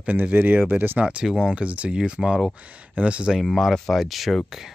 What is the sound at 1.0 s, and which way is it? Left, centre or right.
Speech, centre.